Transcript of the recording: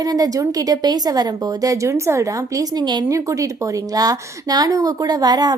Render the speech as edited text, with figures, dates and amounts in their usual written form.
அந்த ஜுன் கிட்ட பேச வரும்போது ஜுன் சொல்றான், ப்ளீஸ் நீங்க என்னையும் கூட்டிட்டு போறீங்களா, நானும் உங்க கூட வரேன்.